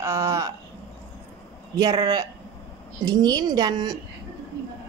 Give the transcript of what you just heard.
Biar dingin dan.